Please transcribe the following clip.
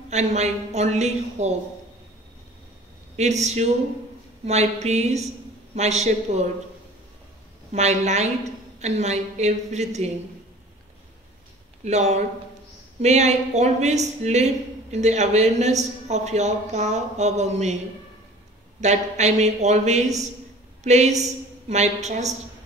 and my only hope. It's you, my peace, my shepherd, my light and my everything. Lord, may I always live in the awareness of your power over me, that I may always place my trust.